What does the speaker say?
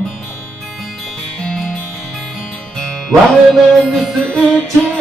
ワンマンスイッチ。